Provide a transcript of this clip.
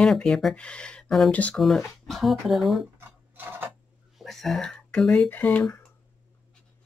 Paper, and I'm just going to pop it on with a glue pen.